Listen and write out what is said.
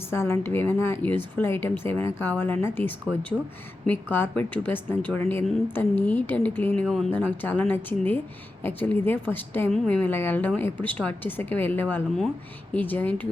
అలాంటివి ఏమైనా useful items ఏమైనా కావాలన్నా తీసుకోవచ్చు. మీకు కార్పెట్ చూపిస్తున్నాను చూడండి, ఎంత నీట్ అండ్ క్లీన్గా ఉందో, నాకు చాలా నచ్చింది. యాక్చువల్లీ ఇదే ఫస్ట్ టైం మేము ఇలా వెళ్ళడం, ఎప్పుడు స్టార్ట్ చేసాక వెళ్ళే వాళ్ళము. ఈ జాయింట్.